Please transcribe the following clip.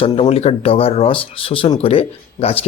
চন্দ্রমল্লিকার ডগার রস শোষণ করে গাছকে।